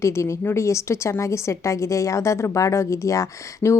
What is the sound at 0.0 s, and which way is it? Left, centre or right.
A woman's voice, left.